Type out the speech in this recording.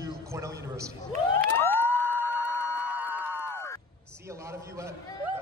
Cornell University. See a lot of you at.